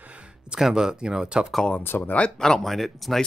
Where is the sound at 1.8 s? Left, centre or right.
Left.